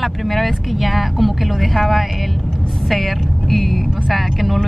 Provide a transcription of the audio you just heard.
La primera vez que ya como que lo dejaba él ser y, o sea, que no lo